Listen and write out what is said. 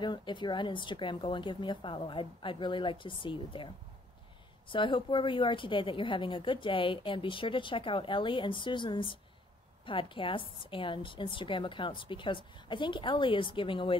If you're on Instagram, go and give me a follow. I'd really like to see you there. So I hope wherever you are today that you're having a good day, and be sure to check out Ellie and Susan's podcasts and Instagram accounts, because I think Ellie is giving away